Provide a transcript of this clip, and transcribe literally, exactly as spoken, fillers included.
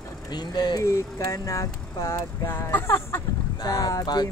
Hindi. Di ka nagpagas. Sabi.